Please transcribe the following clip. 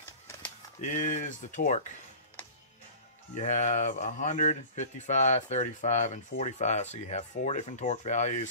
Is the torque. You have 100, 55, 35, and 45. So you have four different torque values.